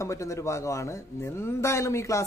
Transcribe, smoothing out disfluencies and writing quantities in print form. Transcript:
പറ്റുന്നൊരു ഭാഗമാണ്. എന്തായാലും ഈ ക്ലാസ്.